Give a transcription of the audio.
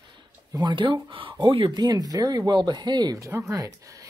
You want to go? Oh, you're being very well behaved. All right.